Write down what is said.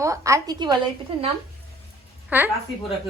আর কি কি বলে এই পিঠের নাম? হ্যাঁ,